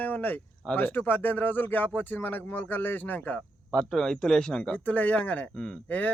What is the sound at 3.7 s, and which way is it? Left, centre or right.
Speech, centre.